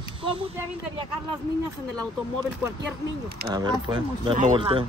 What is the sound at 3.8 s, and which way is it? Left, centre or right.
Speech, centre.